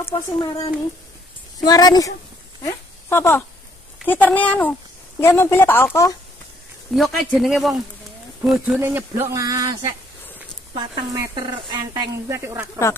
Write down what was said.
Apa sing marani? Marani. Eh? Sapa? Diterne anu. Nggih mobil Pak Oko. Ya kae jenenge wong bojone nyeblok ngasek 4 meter enteng kuwi ora.